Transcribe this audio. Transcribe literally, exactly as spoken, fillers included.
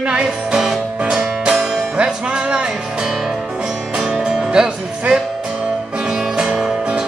Knife. That's my life. Doesn't fit.